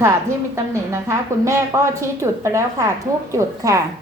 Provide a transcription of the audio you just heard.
ค่ะที่มีตำหนินะคะ คุณแม่ก็ชี้จุดไปแล้วค่ะ ทุกจุดค่ะ